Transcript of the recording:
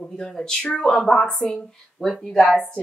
We'll be doing a true unboxing with you guys